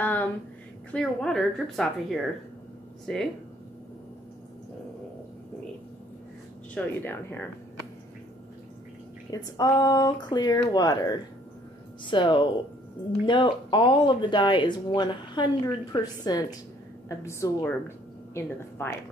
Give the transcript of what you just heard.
Clear water drips off of here. See? Let me show you down here. It's all clear water. So no, all of the dye is 100% absorbed into the fiber.